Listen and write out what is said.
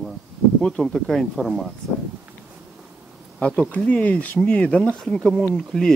Вот вам такая информация. А то клей, шмей, да нахрен кому он клей.